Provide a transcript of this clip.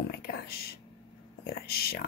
Oh my gosh, look at that shine.